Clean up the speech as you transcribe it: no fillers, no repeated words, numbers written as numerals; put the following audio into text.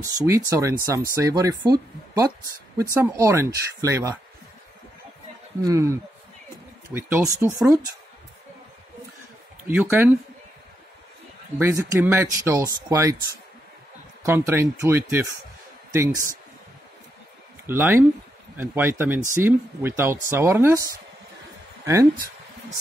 Sweets or in some savory food, but with some orange flavor. With those two fruit, you can basically match those quite counterintuitive things. Lime and vitamin C without sourness, and